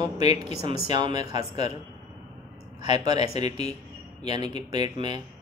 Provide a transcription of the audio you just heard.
पेट की समस्याओं में खासकर हाइपर एसिडिटी यानी कि पेट में।